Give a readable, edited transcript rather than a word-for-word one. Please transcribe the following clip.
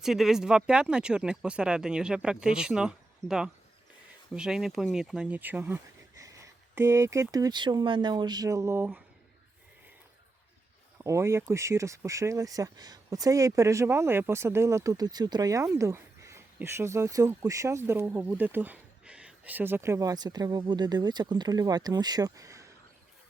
Ці, дивись, два п'ятна чорних посередині вже практично, да, вже й непомітно нічого. Тільки тут, що в мене ожило. Ой, як кущі розпушилися. Оце я й переживала, я посадила тут оцю троянду. І що за цього куща здорового буде то все закриватися. Треба буде дивитися, контролювати, тому що.